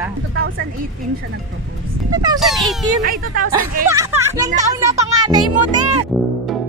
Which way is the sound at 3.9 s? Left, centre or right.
Centre.